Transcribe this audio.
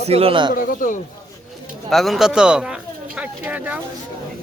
ছিল না। বাগুন কত?